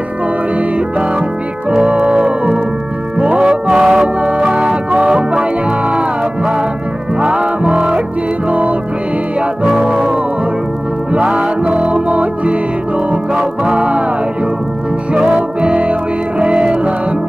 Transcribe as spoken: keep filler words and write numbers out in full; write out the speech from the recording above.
Escuridão ficou. O povo acompanhava a morte do Criador. Lá no Monte do Calvário choveu e relampejou.